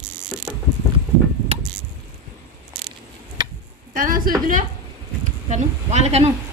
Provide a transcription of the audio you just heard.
తను సుజుడు తను వాళ్ళకను.